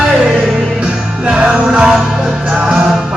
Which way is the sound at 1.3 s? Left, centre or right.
Centre.